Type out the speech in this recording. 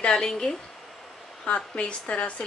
डालेंगे, हाथ में इस तरह से।